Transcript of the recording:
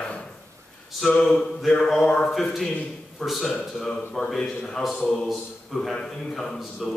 So there are 15% of Barbadian households who have incomes below